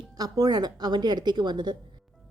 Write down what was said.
അപ്പോഴാണ് അവന്റെ അടുത്തേക്ക് വന്നത്.